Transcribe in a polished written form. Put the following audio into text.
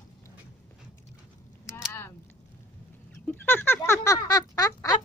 Naam.